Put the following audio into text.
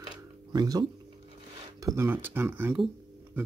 Rings on, put them at an angle.